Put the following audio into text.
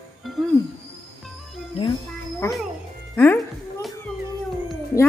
อืม เดี๋ยว ปลาด้วย ฮะ ไม่คงอยู่